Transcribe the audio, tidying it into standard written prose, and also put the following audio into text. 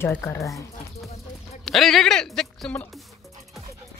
कर रहे हैं। अरे इकडे इकडे.